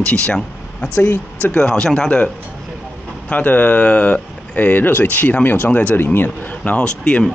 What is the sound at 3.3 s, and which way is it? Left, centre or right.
Speech, left.